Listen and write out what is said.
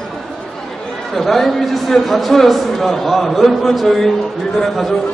자, 나인뮤지스의 다쳐였습니다. 아, 여덟 분 저희 일들의 가족.